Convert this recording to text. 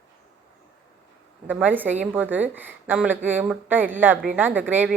இந்த மாதிரி செய்யும்போது நம்மளுக்கு முட்டை இல்லை அப்படின்னா இந்த கிரேவி.